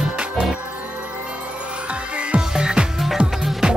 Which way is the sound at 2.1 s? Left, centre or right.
Right.